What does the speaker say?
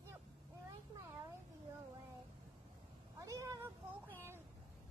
You make my allergy go away. Why do you have a cold hand?